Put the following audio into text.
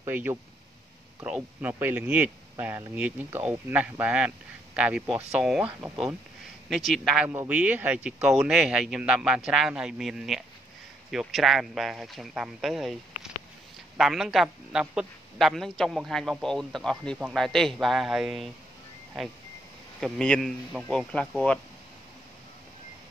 ពេលយប់ក្រអូបនៅពេលល្ងាចបាទល្ងាចហ្នឹងក្រអូបណាស់បាទកាយវាពណ៌សបងប្អូននេះជាដើមរបស់វាហើយជាកូនទេហើយខ្ញុំដាំបានច្រើនហើយមានអ្នកយកច្រើនបាទហើយខ្ញុំដាំទៅហើយដាំហ្នឹងក៏ដាំពិតដាំហ្នឹងចង់បង្ហាញបងប្អូនទាំងអស់គ្នាផងដែរទេបាទហើយក៏មានបងប្អូនខ្លះគាត់។